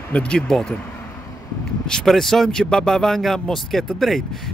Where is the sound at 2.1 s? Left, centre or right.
Centre.